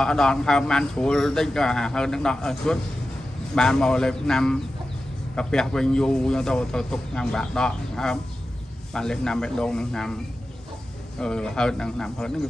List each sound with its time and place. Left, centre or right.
0.0 s a man's voice: centre
11.1 s a man's voice: centre